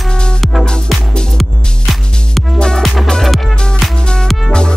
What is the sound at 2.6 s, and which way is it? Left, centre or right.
Music, centre.